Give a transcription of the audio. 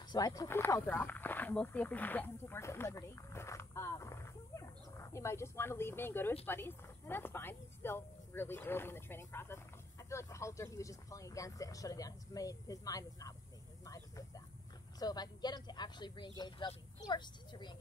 So I took his halter off, and we'll see if we can get him to work at liberty. Come here. He might just want to leave me and go to his buddies, and that's fine. He's still really early in the training process. I feel like the halter, he was just pulling against it and shutting down. His mind was not with me. His mind was with them. So if I can get him to actually re-engage without being forced to re-engage.